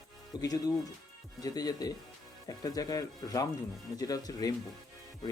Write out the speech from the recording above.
তো কিছু দূর যেতে যেতে একটা জায়গায় রামধনু, যেটা হচ্ছে রেমবো।